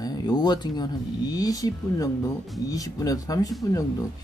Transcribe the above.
요거 같은 경우는 한 20분 정도, 20분에서 30분 정도.